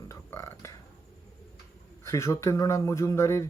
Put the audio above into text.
পাঠ। শ্রী সত্যেন্দ্রনাথ মজুমদারের।